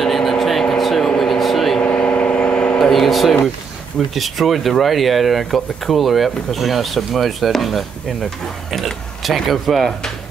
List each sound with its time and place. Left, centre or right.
0.0 s vehicle: centre
1.8 s vehicle: left
2.8 s a sound: centre
4.1 s speech: centre